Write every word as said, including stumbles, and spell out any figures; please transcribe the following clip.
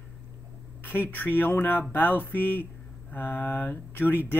Caitriona Balfe, uh, Judi.